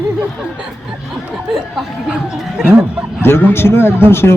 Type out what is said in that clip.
হ্যাঁ, যেরকম ছিল একদম সেরকম।